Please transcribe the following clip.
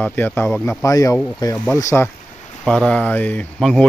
Tinatawag na payaw o kaya balsa para ay manghuli.